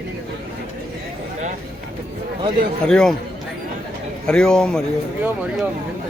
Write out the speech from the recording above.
Hari Om Hari Om Hari Om.